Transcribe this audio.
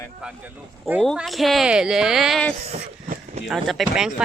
โอเค เราจะไปแปรงฟัน